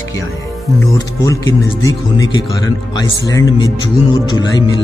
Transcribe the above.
किया है। North pole के नजदीक होने के कारण आइसलैंड में जून और जुलाई में।